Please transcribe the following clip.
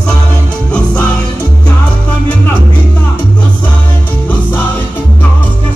Saben, no saben, ya también Rafita, no saben, no saben, los que